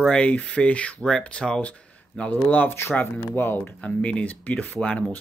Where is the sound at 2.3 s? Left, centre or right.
Left.